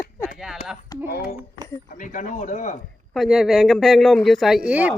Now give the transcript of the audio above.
ฉายาแล้ว เอาอเมริกาโน่เด้อ พ่อใหญ่แหวงกำแพงล่มอยู่ใส่อีก